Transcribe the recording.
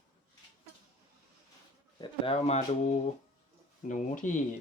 เสร็จแล้วมาดู หนูที่